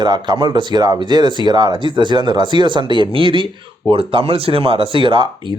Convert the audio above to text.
கமல் ரசிகரா, விஜய் ரசிகரா, அஜித் ரசிகரா, அந்த ரசிகர் சண்டையை மீறி ஒரு தமிழ் சினிமா ரசிகரா.